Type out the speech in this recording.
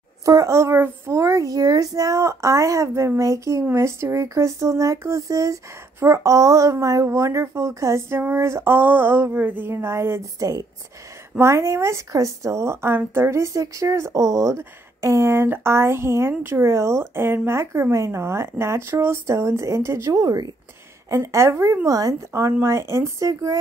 For over 4 years now, I have been making mystery crystal necklaces for all of my wonderful customers all over the United States. My name is Crystal. I'm 36 years old, and I hand drill and macrame knot natural stones into jewelry. And every month on my Instagram